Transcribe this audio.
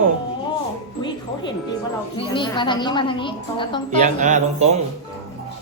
อุ้ยเขาเห็นดีว่าเราเอียง นี่มาทางนี้มาทางนี้แล้วตรง เอียงตรงตรง